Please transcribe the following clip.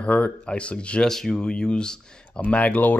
Hurt. I suggest you use a mag loader.